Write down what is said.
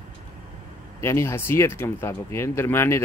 यानी हैसियत के मुताबिक, यानी दरमियाने।